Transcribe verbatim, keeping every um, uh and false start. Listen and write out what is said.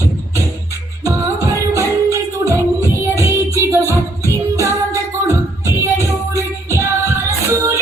മാമരുമണ്ണിൽ തുടങ്ങിയ വീച്ചികൾ ഹക്കിൻ കാന്ത കൊളുത്തിയ നൂറ്. യാ.